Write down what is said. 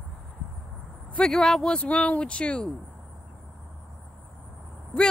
Figure out what's wrong with you.